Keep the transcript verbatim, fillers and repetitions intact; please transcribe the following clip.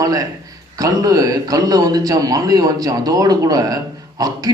மழை, கல் கல் வந்துச்சா, மழை வந்துச்சான், அதோடு கூட அக்கினி.